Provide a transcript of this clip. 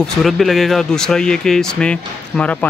खूबसूरत भी लगेगा। दूसरा ये कि इसमें हमारा पानी।